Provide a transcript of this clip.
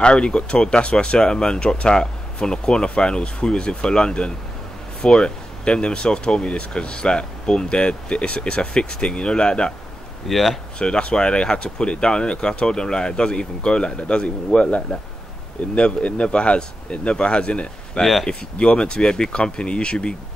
I really got told that's why a certain man dropped out from the cornerfinals who was in for London for it. Them themselves told me this because it's like, boom, dead. It's a fixed thing, you know, like that. Yeah. So that's why they had to put it down, innit? Because I told them, like, it doesn't even go like that. It doesn't even work like that. It never has. It never has, innit? Like, if you're meant to be a big company, you should be.